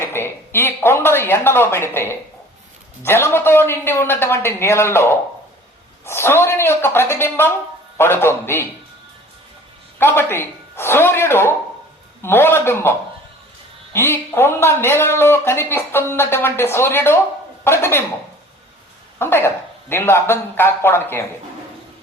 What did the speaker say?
ఈ కుండను ఎండలో పెడితే జలముతో నిండి ఉన్నటువంటి నీళ్ళల్లో సూర్యుని యొక్క ప్రతిబింబం పడుతుంది. కాబట్టి సూర్యుడు మూలబింబం, ఈ కుండ నీళ్ళలో కనిపిస్తున్నటువంటి సూర్యుడు ప్రతిబింబం, అంతే కదా. దీనిలో అర్థం కాకపోవడానికి ఏం లేదు.